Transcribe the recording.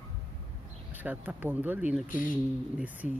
Acho que ela tá pondo ali nesse.